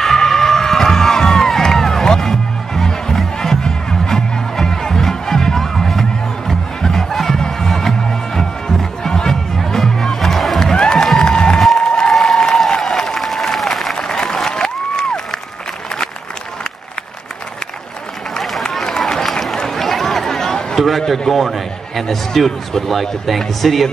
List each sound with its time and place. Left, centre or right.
0.0 s crowd: centre
8.4 s music: centre
10.7 s music: centre
11.8 s applause: centre
12.1 s applause: centre
13.9 s applause: centre
18.4 s run: centre
21.3 s speech: centre